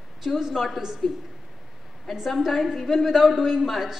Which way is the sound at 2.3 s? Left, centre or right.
Centre.